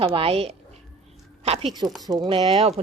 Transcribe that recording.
วายพระภิกษุสงฆ์แล้ว